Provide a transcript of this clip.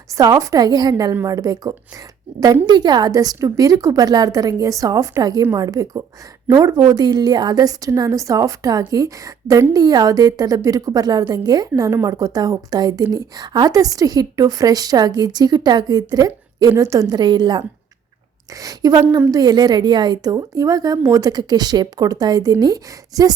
ಸಾಫ್ಟಾಗಿ ಹ್ಯಾಂಡಲ್ ಮಾಡಬೇಕು. ದಂಡಿಗೆ ಆದಷ್ಟು ಬಿರುಕು ಬರಲಾರ್ದಂಗೆ ಸಾಫ್ಟಾಗಿ ಮಾಡಬೇಕು. ನೋಡ್ಬೋದು, ಇಲ್ಲಿ ಆದಷ್ಟು ನಾನು ಸಾಫ್ಟಾಗಿ ದಂಡಿ ಯಾವುದೇ ಥರ ಬಿರುಕು ಬರಲಾರ್ದಂಗೆ ನಾನು ಮಾಡ್ಕೋತಾ ಹೋಗ್ತಾ ಇದ್ದೀನಿ. ಆದಷ್ಟು ಹಿಟ್ಟು ಫ್ರೆಶ್ ಆಗಿ ಜಿಗುಟಾಗಿದ್ದರೆ ಏನೂ ತೊಂದರೆ ಇಲ್ಲ. ಇವಾಗ ನಮ್ಮದು ಎಲೆ ರೆಡಿ ಆಯಿತು. ಇವಾಗ ಮೋದಕಕ್ಕೆ ಶೇಪ್ ಕೊಡ್ತಾ ಇದ್ದೀನಿ. ಜಸ್ಟ್.